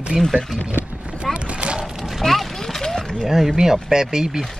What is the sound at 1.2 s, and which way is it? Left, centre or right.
Boat, right.